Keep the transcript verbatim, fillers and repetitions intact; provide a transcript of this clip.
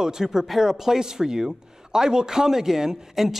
To prepare a place for you, I will come again and